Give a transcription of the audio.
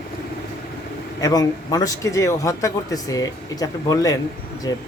এবং মানুষকে যে হত্যা করতেছে, এটা আপনি বললেন যে।